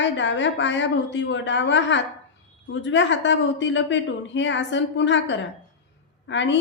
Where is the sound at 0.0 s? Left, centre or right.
Left.